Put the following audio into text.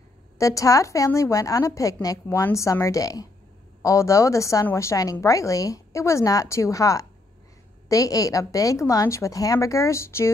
The Todd family went on a picnic one summer day. Although the sun was shining brightly, it was not too hot. They ate a big lunch with hamburgers, juice,